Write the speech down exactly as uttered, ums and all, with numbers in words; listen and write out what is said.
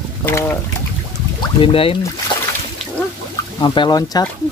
Kalau pindahin sampai loncat.